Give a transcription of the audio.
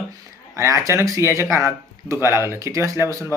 आणि अचानक सियाच्या कानात दुखा लागलं. किती वाजल्यापासून?